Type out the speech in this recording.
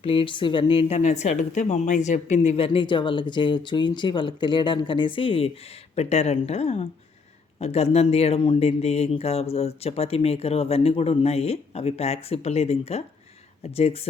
Plates ఇవన్నీ ఏంటనేసి అడిగితే మా అమ్మాయి చెప్పింది, ఇవన్నీ వాళ్ళకి చూయించి వాళ్ళకి తెలియడానికి అనేసి పెట్టారంట. గంధం తీయడం ఉండింది, ఇంకా చపాతీ మేకరు అవన్నీ కూడా ఉన్నాయి. అవి ప్యాక్స్ ఇప్పలేదు ఇంకా. జగ్స్.